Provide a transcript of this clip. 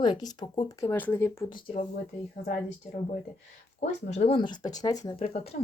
Якісь покупки важливі будуть, і ви будете їх з радістю робити. В когось, можливо, розпочнеться, наприклад,